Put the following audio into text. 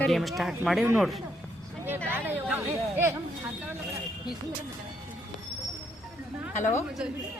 Game start ಮಾಡೀವಿ ನೋಡ್ರಿ. Hello.